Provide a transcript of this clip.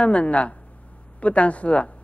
门呢，不但是。